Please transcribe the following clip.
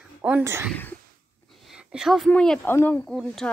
Und ich hoffe mal, ihr habt auch noch einen guten Tag.